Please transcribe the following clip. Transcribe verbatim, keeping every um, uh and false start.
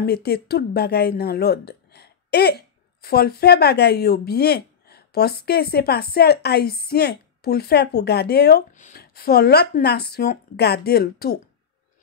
Mete tout bagay nan lòd. E fò l fè bagay yo byen, paske se pa sèl Ayisyen pou l fè pou gade yo, fò lòt nasyon gade l tou.